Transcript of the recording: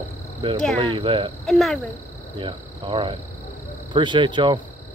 Better believe that. In my room. Yeah. All right. Appreciate y'all.